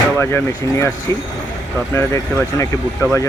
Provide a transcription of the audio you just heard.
বাজার মেশিন নিয়ে আসছি। তো আপনারা দেখতে পাচ্ছেন একটি ভুট্টা বাজার।